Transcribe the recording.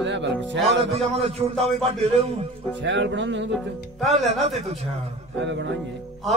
हाँ, तो तुझे मतलब चुंडा भी बड्डे रे। छैल बनांदे ना तुझ। पहले ना ते तू छैल। पहले बनाइए।